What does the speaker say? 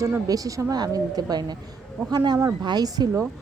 জন্য বেশি সময় আমি দিতে পারি না। ওখানে আমার ভাই ছিল।